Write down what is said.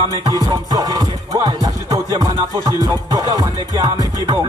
Make it jump so. Boy, dash it out your man, so she love go. The one they can't make it bounce.